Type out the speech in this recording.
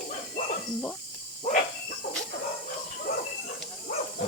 Ba?